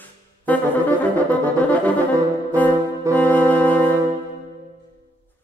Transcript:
(no speech)